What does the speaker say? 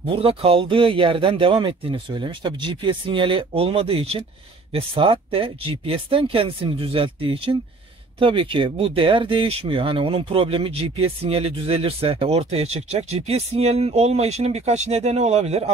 Burada kaldığı yerden devam ettiğini söylemiş. Tabii GPS sinyali olmadığı için ve saat de GPS'ten kendisini düzelttiği için tabii ki bu değer değişmiyor. Hani onun problemi GPS sinyali düzelirse ortaya çıkacak. GPS sinyalinin olmayışının birkaç nedeni olabilir.